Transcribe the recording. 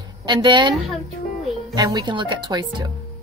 And then, have toys. And we can look at toys too.